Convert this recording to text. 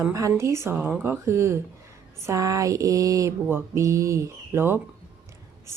สัมพันธ์ที่ 2 ก็คือ sin a บวก b ลบ